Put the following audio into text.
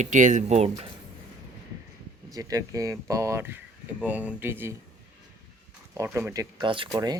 ATS board, যেটাকে পাওয়ার এবং DG automatic কাজ করে।